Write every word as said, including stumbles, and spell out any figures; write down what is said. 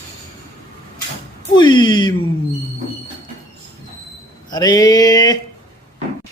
उई. अरे.